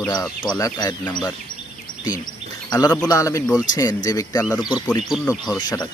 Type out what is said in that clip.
সূরা তালাক আয়াত নাম্বার 3। আল্লাহ রাব্বুল আলামিন বলছেন, যে ব্যক্তি আল্লাহর উপর পরিপূর্ণ ভরসা রাখে।